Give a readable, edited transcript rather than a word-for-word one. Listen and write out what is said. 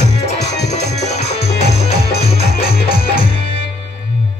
(no speech)